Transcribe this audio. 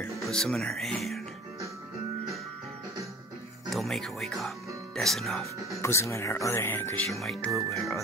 Put some in her hand. Don't make her wake up. That's enough. Put some in her other hand because she might do it with her other.